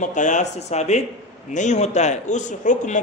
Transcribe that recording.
कयास से साबित नहीं होता है। उस हुक्म।